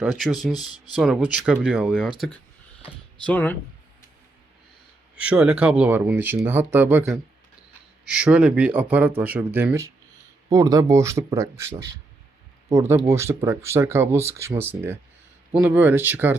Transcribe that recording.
Açıyorsunuz. Sonra bu çıkabiliyor oluyor artık. Sonra şöyle kablo var bunun içinde. Hatta bakın şöyle bir aparat var. Şöyle bir demir. Burada boşluk bırakmışlar. Burada boşluk bırakmışlar kablo sıkışmasın diye. Bunu böyle çıkart.